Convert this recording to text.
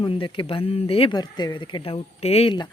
ಮುಂದಕ್ಕೆ ಬಂದೇ ಬರ್ತೇವೆ, ಅದಕ್ಕೆ ಡೌಟೇ ಇಲ್ಲ.